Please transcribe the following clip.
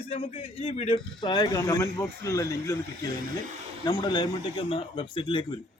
നമുക്ക് ഈ വീഡിയോ താഴെ കാണുന്ന കമന്റ് ബോക്സിലുള്ള ലിങ്കിൽ ഒന്ന് ക്ലിക്ക് ചെയ്ത് കഴിഞ്ഞാൽ നമ്മുടെ ലൈമടെക് എന്ന വെബ്സൈറ്റിലേക്ക് വരും.